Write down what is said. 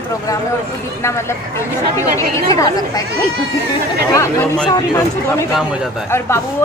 Programme है और खुद इतना मतलब टेंशन फ्री होके कैसे खा सकता है कोई? सब काम हो जाता है। और बाबू।